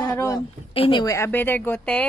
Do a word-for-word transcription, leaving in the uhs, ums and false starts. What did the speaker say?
Ron. Anyway, I better go te.